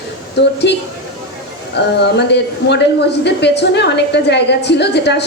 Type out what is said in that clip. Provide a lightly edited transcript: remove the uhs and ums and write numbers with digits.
তো ঠিক আমাদের মডেল মসজিদের পেছনে অনেকটা জায়গা ছিল যেটা।